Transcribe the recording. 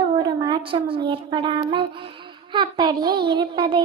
ஒரு மாற்றமும் ஏற்படாமல் அப்படியே இருப்பதை.